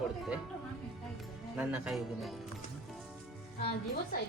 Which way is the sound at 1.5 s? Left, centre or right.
Centre.